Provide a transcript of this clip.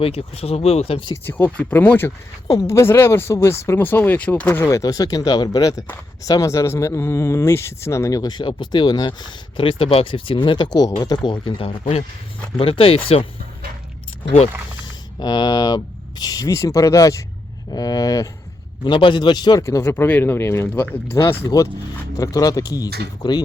Якихось особливих там всіх цих опцій, примочок. Ну, без реверсу, без примусового, якщо ви проживете. Ось о кентавр берете. Саме зараз нижча ціна на нього, ще опустили на 300 баксів ціну. Не такого, а такого кентавра, поняв? Берете і все. Вот. 8 передач. На базі 24, но вже проверено временем. 12 год трактора такі їздять в Україні.